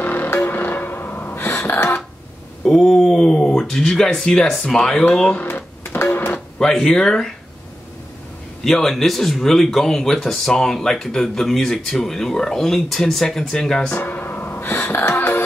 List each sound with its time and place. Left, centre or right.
0.0 s music: left
2.6 s speech: centre
5.4 s guitar: left
6.7 s speech: centre
8.6 s speech: centre
13.8 s music: left